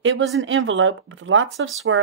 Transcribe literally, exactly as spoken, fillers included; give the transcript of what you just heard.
It was an envelope with lots of swirls.